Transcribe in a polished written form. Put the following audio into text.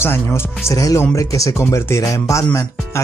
Años será el hombre que se convertirá en Batman.